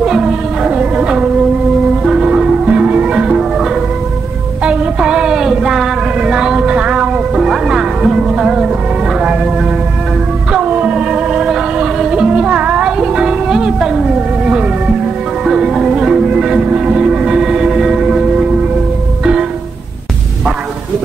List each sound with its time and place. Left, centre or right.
0.0 s music: centre
4.6 s child singing: centre
7.4 s music: centre
10.6 s music: right